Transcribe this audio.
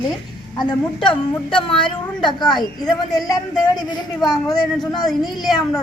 அந்த முட்டை முட்டை மாதிரி உருண்டை காய். இதை வந்து எல்லாரும் தேடி விரும்பி வாங்குறது என்னன்னு சொன்னால் அது இனி இல்லையாம்ன்ற.